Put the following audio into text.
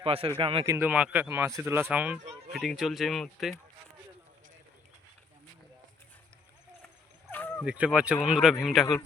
পাশের গ্রামে কিন্তু মা শীতলা সাউন্ড ফিটিং চলছে এই মুহূর্তে। দেখতে পাচ্ছ বন্ধুরা ভীম ঠাকুর।